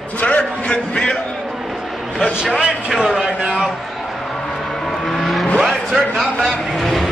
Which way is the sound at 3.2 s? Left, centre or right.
Centre.